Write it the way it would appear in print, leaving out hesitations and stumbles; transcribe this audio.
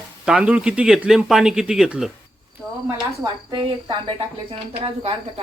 तांदूळ किती घेतले आणि पाणी किती घेतलं? तर मला असं वाटतंय एक तांब्या टाकल्याच्या नंतर अजून अर्धा.